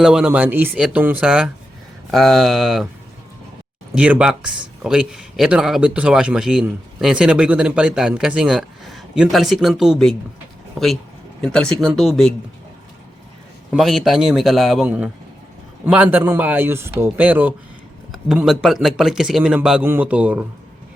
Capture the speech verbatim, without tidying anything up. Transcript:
Pangalawa naman is itong sa ah, gearbox. Okay? Ito nakakabit to sa washing machine. Ayan, sinabay ko na rin palitan kasi nga yung talsik ng tubig. Okay? Yung talsik ng tubig. Kung makikita nyo, may kalawang. Oh. Umaandar ng maayos to, pero bum- nagpal- nagpalit kasi kami ng bagong motor.